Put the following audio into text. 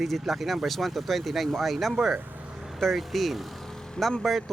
Digit lucky numbers 1 to 29 mo ay number 13, number